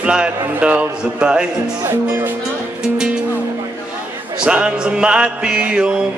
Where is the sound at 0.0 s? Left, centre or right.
Centre.